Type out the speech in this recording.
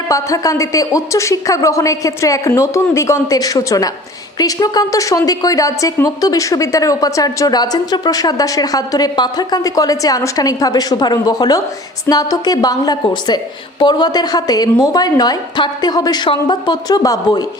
পাথারকান্দিতে উচ্চশিক্ষা গ্রহণের ক্ষেত্রে এক নতুন দিগন্তের সূচনা। কৃষ্ণকান্ত সন্দিকৈ রাজ্যিক মুক্ত বিশ্ববিদ্যালয়ের উপাচার্য রাজেন্দ্র প্রসাদ দাসের হাত ধরে পাথারকান্দি কলেজে আনুষ্ঠানিকভাবে শুভারম্ভ হল স্নাতকে বাংলা কোর্সের। পড়ুয়াদের হাতে মোবাইল নয়, থাকতে হবে সংবাদপত্র বা বই।